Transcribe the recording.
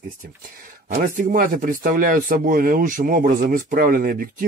Анастигматы представляют собой наилучшим образом исправленные объективы.